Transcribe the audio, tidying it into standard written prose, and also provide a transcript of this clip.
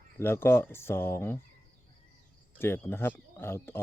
แล้วก็ 2 7 นะครับเอา